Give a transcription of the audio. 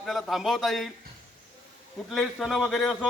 आपल्याला थांबवता येईल. कुठलेही सण वगैरे असो.